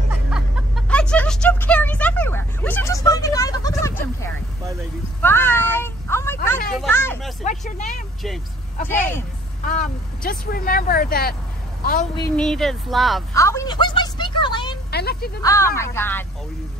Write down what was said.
There's Jim Carreys everywhere. We should just find the guy that looks like Jim Carrey. Bye, ladies. Bye. Oh my God. Okay. Good luck with your message. What's your name? James. Okay. James. Just remember that all we need is love. All we need. Where's my speaker, Lynn? I left it in the car. Oh my God. All we need is